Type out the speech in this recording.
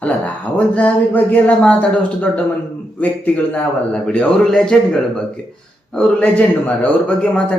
ಅಲ್ಲ, ರಾಹುಲ್ ದ್ರಾವಿಡ್ ಬಗ್ಗೆ ಎಲ್ಲ ಮಾತಾಡುವಷ್ಟು ದೊಡ್ಡ ವ್ಯಕ್ತಿಗಳು ನಾವಲ್ಲ ಬಿಡಿ. ಅವರು ಲೆಜೆಂಡ್ಗಳ ಬಗ್ಗೆ, ಅವರು ಲೆಜೆಂಡ್ ಮಾರ, ಅವ್ರ ಬಗ್ಗೆ ಮಾತಾಡಿ.